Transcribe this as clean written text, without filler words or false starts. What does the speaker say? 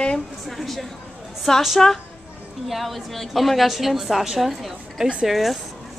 Name? Sasha. Sasha? Yeah, it was really cute. Oh my gosh, your name's Sasha? Are you serious?